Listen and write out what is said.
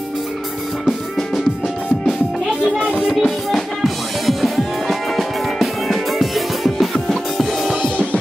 Thank you guys for being with us.